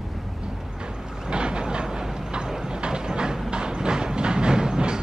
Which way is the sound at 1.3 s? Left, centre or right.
Right.